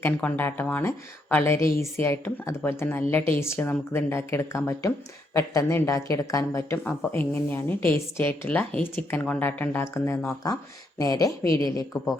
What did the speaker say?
Chicken കൊണ്ടാട്ടമാണ്. വളരെ easy ആയിട്ടും അതുപോലെ തന്നെ നല്ല ടേസ്റ്റിൽ നമുക്കിത് ഉണ്ടാക്കിയെടുക്കാൻ പറ്റും, പെട്ടെന്ന് ഉണ്ടാക്കിയെടുക്കാനും പറ്റും. അപ്പോൾ എങ്ങനെയാണ് ടേസ്റ്റി ആയിട്ടുള്ള ഈ ചിക്കൻ കൊണ്ടാട്ടം ഉണ്ടാക്കുന്നത് നോക്കാം. നേരെ വീഡിയോയിലേക്ക് പോകാം.